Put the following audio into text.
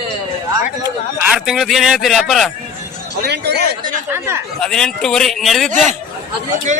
6 ತಿಂಗಳದ್ದು. ಏನ್ ಹೇಳ್ತೀರಿ ವ್ಯಾಪಾರ? 18.5. ನಡೆದಿದ್ದೆ.